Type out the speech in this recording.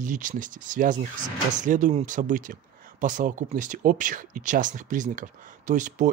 Личности, связанных с расследуемым событием, по совокупности общих и частных признаков, то есть по